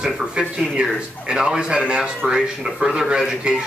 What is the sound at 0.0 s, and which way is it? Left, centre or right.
A man's voice, centre.